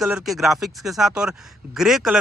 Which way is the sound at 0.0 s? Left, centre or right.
Centre.